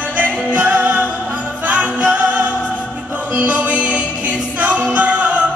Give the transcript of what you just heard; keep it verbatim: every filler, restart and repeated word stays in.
Let go of our goals. We both know we ain't kids no more.